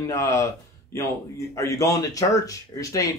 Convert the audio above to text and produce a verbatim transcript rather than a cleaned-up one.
Uh, you know, are you going to church? Are you staying